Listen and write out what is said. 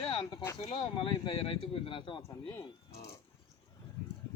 అంత పశువులో మళ్ళీ ఇంత రైతుకు ఇంత నష్టం వస్తుంది.